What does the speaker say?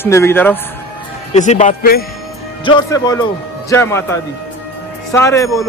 देवी की तरफ। इसी बात पे जोर से बोलो जय माता दी, सारे बोलो।